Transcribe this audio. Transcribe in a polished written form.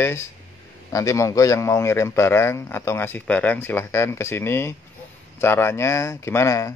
Nanti monggo yang mau ngirim barang atau ngasih barang silahkan ke sini. Caranya gimana?